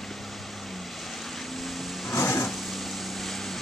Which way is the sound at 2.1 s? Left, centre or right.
Left.